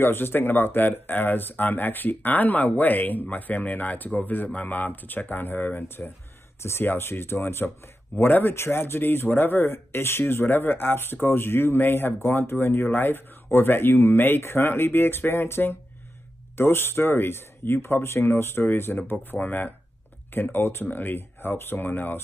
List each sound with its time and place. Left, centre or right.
0.0 s speech: left
19.1 s speech: left
20.3 s speech: left
20.8 s speech: left